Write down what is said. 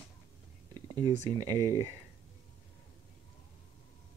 Using a